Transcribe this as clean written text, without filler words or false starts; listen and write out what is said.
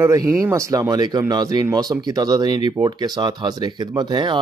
रहीम। अस्सलाम वालेकुम नाज़रीन, मौसम की ताज़ा तरीन रिपोर्ट के साथ हाज़िर खिदमत हैं।